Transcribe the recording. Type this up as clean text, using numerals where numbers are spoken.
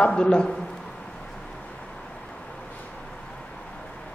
Abdullah.